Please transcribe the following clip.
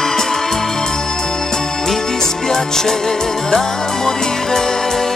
Mi dispiace da morire.